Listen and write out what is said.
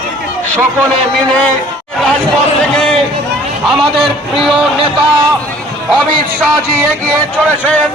সকলে মিলে রাজপথ থেকে আমাদের প্রিয় নেতা অমিত শাহজি এগিয়ে চলেছেন।